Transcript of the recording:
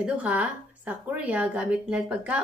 Duha, sa Korea gamit nila pagkaon.